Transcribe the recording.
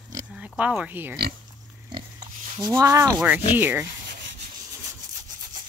Like, while we're here. While we're here.